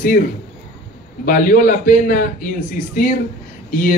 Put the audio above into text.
Valió la pena insistir y.